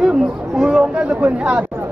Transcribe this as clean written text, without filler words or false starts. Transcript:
Uiongeze kwenye ada.